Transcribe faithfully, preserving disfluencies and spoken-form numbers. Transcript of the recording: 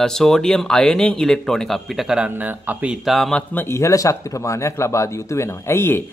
Sodium අයනයෙන් ඉලෙක්ට්‍රෝන එකක් පිට කරන්න අපි ඉතාමත්ම ඉහළ ශක්ති ප්‍රමාණයක් ලබා දිය යුතු වෙනවා. ඇයි ඒ?